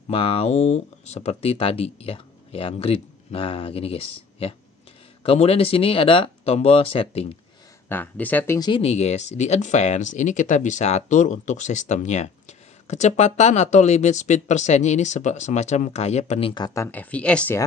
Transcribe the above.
Mau seperti tadi ya, yang grid. Nah, gini guys ya. Kemudian di sini ada tombol setting. Nah, di setting sini guys, di advance ini kita bisa atur untuk sistemnya. Kecepatan atau limit speed persennya ini semacam kayak peningkatan FPS ya.